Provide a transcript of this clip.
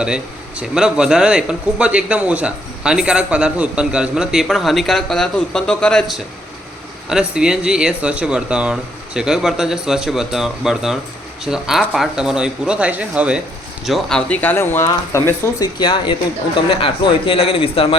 કરે છે. મતલબ વધારે નહીં પણ ખૂબ જ એકદમ ઓછા હાનિકારક પદાર્થો ઉત્પન્ન કરે છે. મતલબ તે પણ હાનિકારક પદાર્થો ઉત્પન્ન તો કરે જ છે. અને સીએનજી એ સ્વચ્છ બળતણ છે. કયું બળતણ છે? સ્વચ્છ બળતણ છે. તો આ પાઠ તમારો અહીં પૂરો થાય છે. હવે જો આવતીકાલે હું આ તમે શું શીખ્યા એ તો હું તમને આટલું અહીંથી લગીને વિસ્તારમાં.